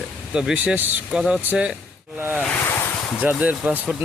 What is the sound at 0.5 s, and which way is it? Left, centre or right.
Speech, right.